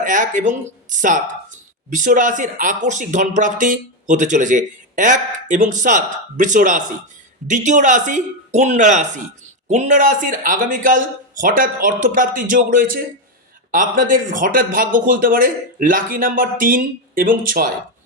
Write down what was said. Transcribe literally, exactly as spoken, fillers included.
এক এবং সাত, বৃষ রাশির আকস্মিক ধনপ্রাপ্তি হতে চলেছে। এক এবং সাত বৃষ রাশি। দ্বিতীয় রাশি কন্যা রাশি। কন্যা রাশির আগামীকাল হঠাৎ অর্থপ্রাপ্তির যোগ রয়েছে। আপনাদের হঠাৎ ভাগ্য খুলতে পারে। লাকি নাম্বার তিন এবং ছয়।